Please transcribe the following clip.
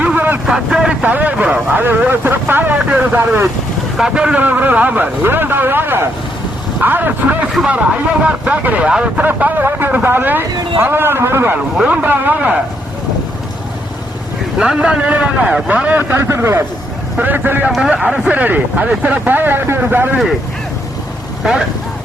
ஈஸ்வரன் கச்சேரி தலைவர்புரம். அது சிறப்பாக ஓட்டி வரும் சாரதி கச்சேரி தலைவர்புரம் ராமர். இரண்டாவதாக R S Sureshkumar Iyengar bakery. அதை சிறப்பாக ஓட்டி வரும் சாரதி மலநாடு முருகன். மூன்றாவதாக நந்தா நினைவாக மரோர் கரிசல்குளம் துறைச்செல்வி அம்மன் அரசரடி. அதை சிறப்பாக ஓட்டி வரும் சாரதி.